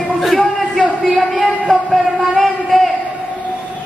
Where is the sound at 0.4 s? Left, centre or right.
Centre.